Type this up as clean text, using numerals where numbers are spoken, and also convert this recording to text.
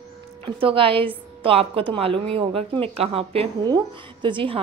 तो गाइस, तो आपको तो मालूम ही होगा कि मैं कहाँ पे हूँ। तो जी हाँ।